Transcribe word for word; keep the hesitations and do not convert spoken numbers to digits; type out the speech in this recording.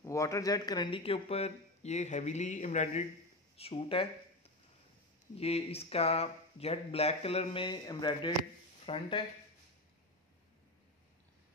Water jet करंडी के ऊपर ये heavily embroidered suit है। ये इसका jet black colour में एम्ब्रॉयडर्ड फ्रंट है।